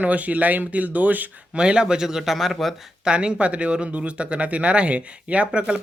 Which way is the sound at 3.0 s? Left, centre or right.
Centre.